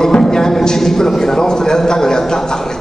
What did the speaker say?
Quegli anni ci dicono che la nostra realtà è una realtà arretrata.